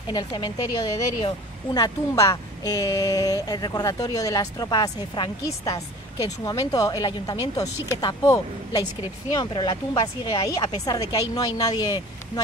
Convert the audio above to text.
En el cementerio de Derio una tumba, el recordatorio de las tropas franquistas, que en su momento el ayuntamiento sí que tapó la inscripción, pero la tumba sigue ahí, a pesar de que ahí no hay nadie.